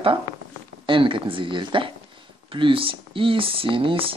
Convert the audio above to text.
N كتنزل ديال لتحت، plus i sinus.